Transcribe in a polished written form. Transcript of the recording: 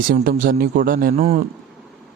Symptoms అన్నీ కూడా నేను.